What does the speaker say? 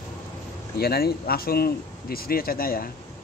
Ya, nanti langsung di sini ya catnya ya.